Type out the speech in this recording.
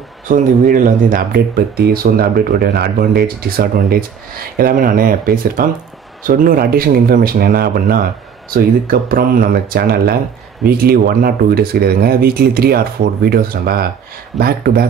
So இந்த வீடியோவில் வந்து இந்த அப்டேட் பற்றி, ஸோ இந்த அப்டேட்டோட அட்வான்டேஜ், டிஸ்அட்வான்டேஜ் எல்லாமே நான் பேசியிருப்பேன். ஸோ இன்னொரு அடிஷ்னல் இன்ஃபர்மேஷன் என்ன அப்படின்னா, ஸோ இதுக்கப்புறம் நம்ம சேனலில் weekly 1 or 2 videos கிடையாதுங்க, weekly 3 or 4 videos நம்ம back to back.